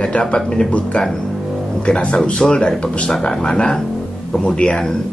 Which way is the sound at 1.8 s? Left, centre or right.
Left.